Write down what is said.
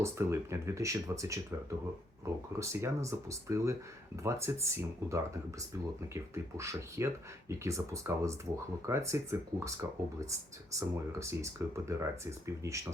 6 липня 2024 року росіяни запустили 27 ударних безпілотників типу «Шахед», які запускали з двох локацій. Це Курська область самої Російської Федерації з північно.